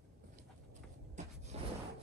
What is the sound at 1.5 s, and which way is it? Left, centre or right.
Rub, centre.